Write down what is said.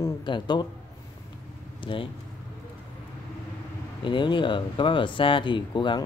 càng tốt. Đấy. Thì nếu như ở các bác ở xa thì cố gắng.